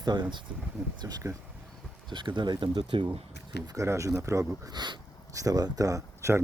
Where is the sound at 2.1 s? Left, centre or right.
Right.